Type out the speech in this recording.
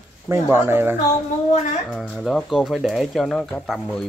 Mấy con bò này là nôn mua nữa. À, đó cô phải để cho nó cả tầm 10.